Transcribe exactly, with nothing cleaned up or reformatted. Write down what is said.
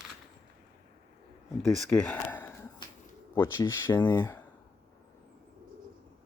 Диски почищені.